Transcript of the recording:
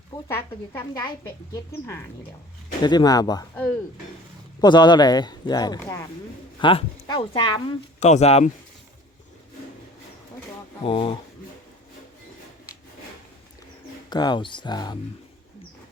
ผู้ซักก็อยู่ซ้ำย้ายเป็ด75นี่แหล้ว 75บ่ เออ พศเท่าไหร่ยายน่ะ 93 ฮะ 93 93 พศ อ๋อ 93